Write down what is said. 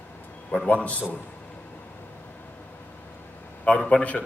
but one soul. Our Upanishad.